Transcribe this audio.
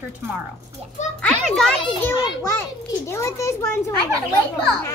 Tomorrow. Yeah. I forgot to do what to do with this one, so I got a rainbow.